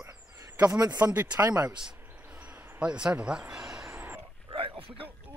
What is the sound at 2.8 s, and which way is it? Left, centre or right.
Speech, centre.